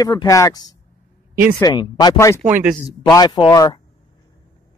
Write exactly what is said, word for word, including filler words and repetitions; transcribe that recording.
Different packs. Insane. By price point, this is by far